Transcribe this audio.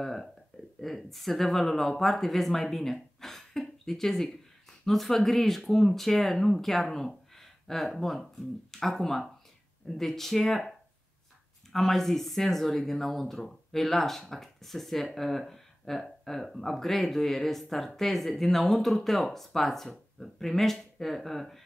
Se dă vălul la o parte, vezi mai bine. Știi ce zic? Nu-ți fă griji cum, ce, nu, chiar nu. Bun, acum, de ce am mai zis, senzorii dinăuntru, îi lași să se upgrade-uie, restarteze dinăuntru tău spațiu. Primești.